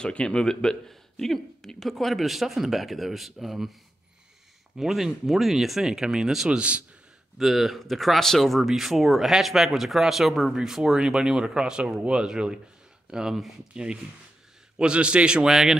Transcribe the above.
So I can't move it, but you can put quite a bit of stuff in the back of those. More than you think. I mean, this was the crossover before, a hatchback was a crossover before anybody knew what a crossover was, really. You know, wasn't a station wagon.